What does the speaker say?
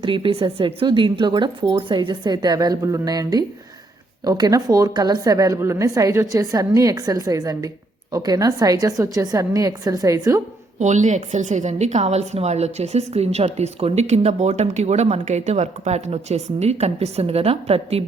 Three pieces sets. దీంట్లో కూడా four sizes అయితే అవైలబుల్ ఉన్నాయండి. ఓకేనా? Four colours available ఉన్నాయి. సైజ్ వచ్చేసి అన్ని ఎక్సెల్ సైజ్ అండి. ఓకేనా? సైజెస్ వచ్చేసి అన్ని XL size, only XL size అండి. కావాల్సిన వాళ్ళు వచ్చేసి స్క్రీన్ షాట్ తీసుకోండి. కింద బోటంకి కూడా మనకైతే వర్క్ ప్యాటర్న్ వచ్చేసింది, కనిపిస్తుంది కదా. ప్రతి.